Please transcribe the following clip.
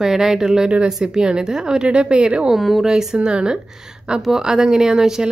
ആയിട്ടുള്ള ഒരു റെസിപ്പിയാണിത്. അവരുടെ പേര് ഒമൂറൈസ് എന്നാണ്. അപ്പോൾ അതെങ്ങനെയാണെന്ന് വെച്ചാൽ